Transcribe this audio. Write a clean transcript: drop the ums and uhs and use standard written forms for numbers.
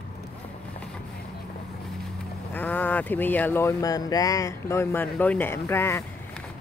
À, thì bây giờ lôi mền ra, lôi mền, lôi nệm ra.